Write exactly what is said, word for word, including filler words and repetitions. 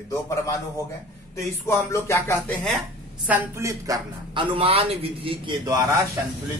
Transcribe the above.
दो परमाणु हो गए। तो इसको हम लोग क्या कहते हैं, संतुलित करना, अनुमान विधि के द्वारा संतुलित।